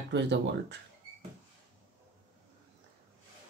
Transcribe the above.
Across the world.